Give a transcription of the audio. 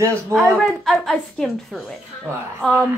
This book? I skimmed through it.